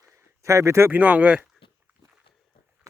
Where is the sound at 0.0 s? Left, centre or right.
Right.